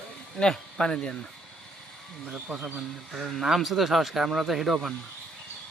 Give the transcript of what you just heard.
নে পানি দেন না, পচা পানি নামছে তো সাহস করে, আমরা তো হেডেও পান না।